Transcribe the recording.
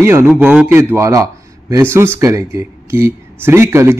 अनुभवों के द्वारा महसूस करेंगे कि श्री कलगी।